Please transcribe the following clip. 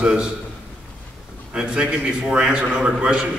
Says, I'm thinking before I answer another question.